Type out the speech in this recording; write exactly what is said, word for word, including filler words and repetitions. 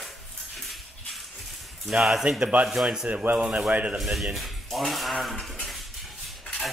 No, I think the butt joints are well on their way to the million. On um.